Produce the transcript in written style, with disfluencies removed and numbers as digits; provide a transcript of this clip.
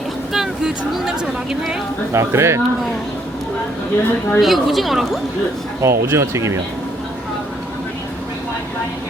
약간 그 중국 냄새가 나긴 해. 아, 그래? 어. 이게 오징어라고? 어, 오징어 튀김이야.